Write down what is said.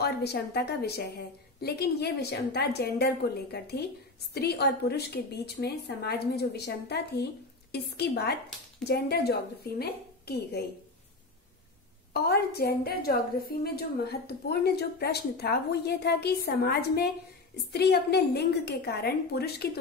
और विषमता का विषय है, लेकिन ये विषमता जेंडर को लेकर थी। स्त्री और पुरुष के बीच में समाज में जो विषमता थी, इसकी बात जेंडर ज्योग्राफी में की गई। और जेंडर ज्योग्राफी में जो महत्वपूर्ण जो प्रश्न था वो ये था कि समाज में स्त्री अपने लिंग के कारण पुरुष की